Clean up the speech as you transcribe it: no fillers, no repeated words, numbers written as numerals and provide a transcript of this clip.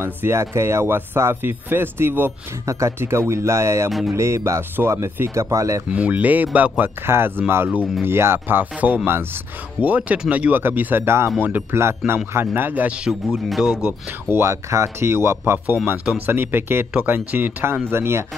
Yake ya Wasafi Festival katika wilaya ya Muleba. So amefika pale Muleba kwa kazi maalum ya performance. Wote tunajua kabisa Diamond Platnumz hanaga shughuli ndogo wakati wa performance. Ndo msanii pekee toka nchini Tanzania.